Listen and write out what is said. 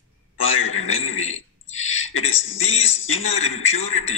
pride and envy. It is these inner impurities.